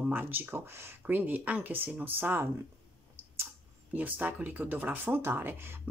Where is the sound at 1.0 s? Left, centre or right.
Right.